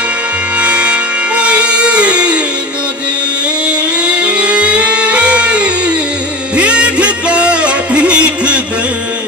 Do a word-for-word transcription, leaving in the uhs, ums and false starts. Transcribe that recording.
भीख को भीख दे।